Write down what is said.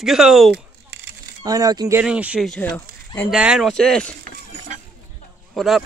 Go! I know I can get in your shoes too. And Dad, what's this? Hold up.